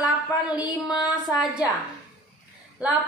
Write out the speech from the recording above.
85 saja.